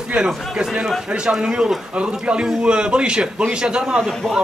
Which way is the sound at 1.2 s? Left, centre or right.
Centre.